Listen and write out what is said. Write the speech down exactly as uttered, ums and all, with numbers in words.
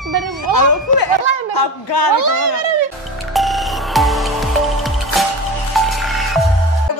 Marabi. Adoo kule Wallahi marabi. Afgaani. Wallahi marabi.